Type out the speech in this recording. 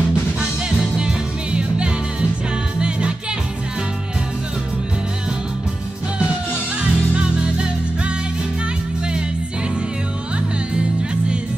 I never knew me a better time, and I guess I never will. Oh, body mama, those Friday nights where Susie wore her dresses.